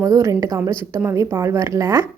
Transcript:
போது ஒரு 2 காம்பில் சுத்தமாகவே பால் வரல.